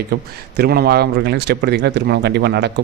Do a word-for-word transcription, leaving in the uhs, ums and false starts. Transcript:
திருமணம் ஆகாமல் இருக்கிறவங்களுக்கு ஸ்டெப் எடுத்தீங்கன்னா திருமணம் கண்டிப்பாக நடக்கும்.